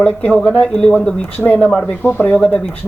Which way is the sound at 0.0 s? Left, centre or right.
Centre.